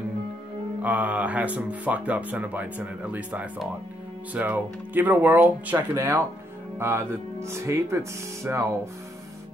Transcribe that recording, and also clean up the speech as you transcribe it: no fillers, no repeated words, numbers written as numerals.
Has some fucked up Cenobites in it, at least I thought. So give it a whirl, check it out. The tape itself.